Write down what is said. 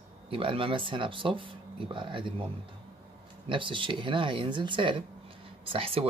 يبقى المماس هنا بصفر، يبقى ادي ال moment. نفس الشيء هنا هينزل سالب، بس هحسبه.